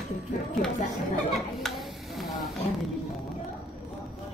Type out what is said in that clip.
Kiểu dạng này em thì bị nó.